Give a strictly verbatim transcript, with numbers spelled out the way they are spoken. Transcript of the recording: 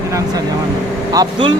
আনসারি আমার নাম। আব্দুল।